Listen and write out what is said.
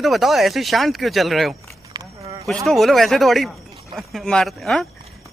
तो बताओ, ऐसे शांत क्यों चल रहे हो? कुछ तो बोलो, वैसे तो बड़ी मारते। हाँ।